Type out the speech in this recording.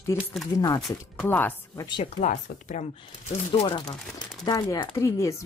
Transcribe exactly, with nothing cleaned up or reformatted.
четыреста двенадцать. Класс, вообще класс, вот прям здорово. Далее три лезвия.